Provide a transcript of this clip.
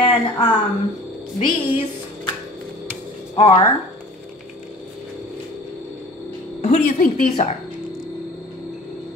And these are, who do you think these are?